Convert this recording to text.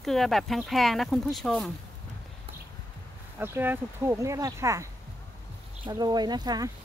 เกลือแบบแพงๆนะคุณผู้ชม เอาเกลือถูกๆเนี่ยแหละค่ะ มาโรยนะคะ